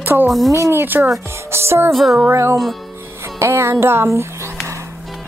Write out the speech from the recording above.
Little miniature server room, and.